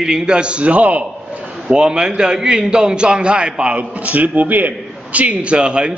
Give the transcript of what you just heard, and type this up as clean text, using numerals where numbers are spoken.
0的时候，我们的运动状态保持不变，静者恒。